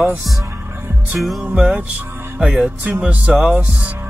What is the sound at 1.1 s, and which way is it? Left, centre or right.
Speech, centre.